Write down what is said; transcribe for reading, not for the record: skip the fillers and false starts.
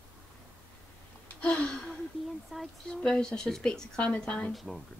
Will we be inside soon? Suppose I should speak to Clementine. Much longer.